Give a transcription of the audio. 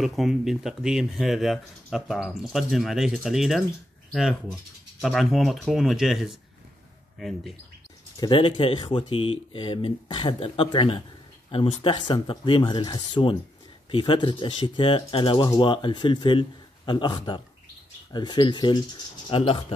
لكم من تقديم هذا الطعام. نقدم عليه قليلا. ها هو، طبعا هو مطحون وجاهز عندي. كذلك يا إخوتي، من أحد الأطعمة المستحسن تقديمها للحسون في فترة الشتاء ألا وهو الفلفل الأخضر. الفلفل الأخضر.